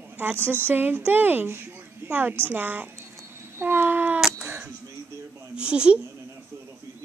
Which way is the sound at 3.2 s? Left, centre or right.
Right.